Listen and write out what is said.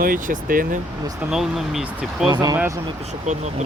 Частини в установленому місці, поза межами пішохідного.